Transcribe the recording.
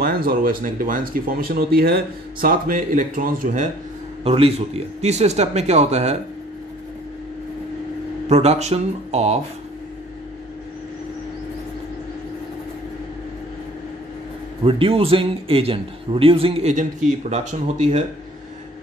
Ions और OH negative ions की formation होती है, साथ में इलेक्ट्रॉन्स जो है रिलीज होती है। तीसरे स्टेप में क्या होता है, production of reducing agent, reducing agent की प्रोडक्शन होती है।